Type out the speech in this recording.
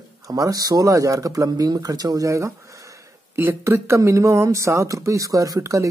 हमारा 16,000 का प्लम्बिंग में खर्चा हो जाएगा। इलेक्ट्रिक का मिनिमम हम 7 रुपये स्क्वायर फीट का।